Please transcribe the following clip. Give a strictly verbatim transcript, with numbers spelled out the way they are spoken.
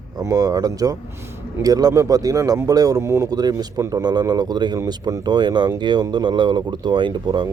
நம்ம அடைஞ்சோம். இங்கே எல்லாமே பார்த்தீங்கன்னா நம்மளே ஒரு மூணு குதிரையை மிஸ் பண்ணிட்டோம். நல்ல நல்ல குதிரைகள் மிஸ் பண்ணிட்டோம். ஏன்னா அங்கேயே வந்து நல்ல விலை கொடுத்து வாங்கிட்டு போகிறாங்க.